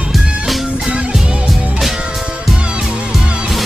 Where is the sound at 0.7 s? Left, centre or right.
Right.